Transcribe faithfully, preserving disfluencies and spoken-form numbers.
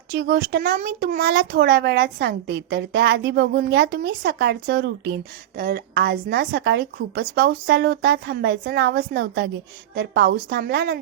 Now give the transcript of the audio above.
ची गोष्ट ना मी तुम्हाला थोड्या वेळात सांगते, तर त्याआधी बघून घ्या तुम्ही सकाळचं रुटीन. तर आज ना सकाळी खूपच पाऊस चालू होता, थांबायचं नावच नव्हता घे. तर पाऊस थांबल्यानंतर.